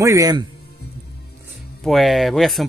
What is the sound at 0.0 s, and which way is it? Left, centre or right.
Speech, centre.